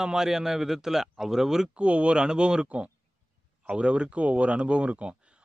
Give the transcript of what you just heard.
மாதிரியான விதத்தில் அவரவருக்கு ஒவ்வொரு அனுபவம் இருக்கும், அவரவருக்கு ஒவ்வொரு அனுபவம் இருக்கும்.